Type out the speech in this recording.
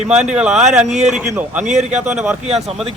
ഡിമാൻഡുകൾ ആരംഗീകരിക്കുന്നു? അംഗീകരിക്കാത്തവനെ work ചെയ്യാൻ സമ്മതിക്കും.